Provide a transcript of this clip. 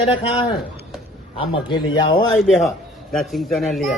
ખા. આ મઘે લઈ આવો, આઈ બે દસિંગ ચણા લઈ.